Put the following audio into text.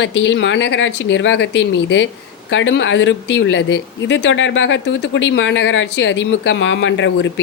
மத்தியில் மாநகராட்சி நிர்வாகத்தின் மீது கடும் அதிருப்தி உள்ளது. இது தொடர்பாக தூத்துக்குடி மாநகராட்சி அதிமுக மாமன்ற உறுப்பினர்.